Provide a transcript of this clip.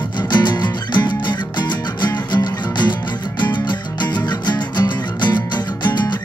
(no speech)